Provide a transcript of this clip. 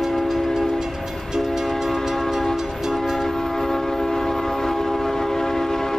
(no speech)